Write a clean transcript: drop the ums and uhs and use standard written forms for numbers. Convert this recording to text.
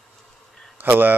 Hello?